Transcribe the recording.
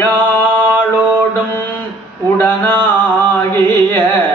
உடையாளோடும் உடனாகிய.